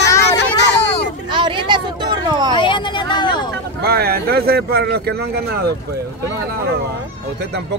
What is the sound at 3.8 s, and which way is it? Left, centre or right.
Speech, right.